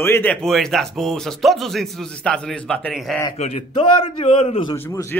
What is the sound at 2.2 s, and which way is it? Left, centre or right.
Speech, centre.